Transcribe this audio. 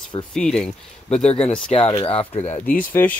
for feeding, but they're going to scatter after that. These fish